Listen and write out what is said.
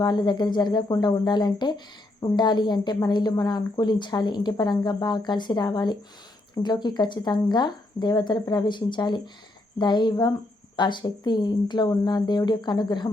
వాళ్ళ దగ్గర జరగకుండా ఉండాలి అంటే మన ఇల్లు మనం అనుకూలించాలి. ఇంటి పరంగా బాగా కలిసి రావాలి. ఇంట్లోకి ఖచ్చితంగా దేవతలు ప్రవేశించాలి. దైవం ఆ శక్తి ఇంట్లో ఉన్న దేవుడి యొక్క అనుగ్రహం.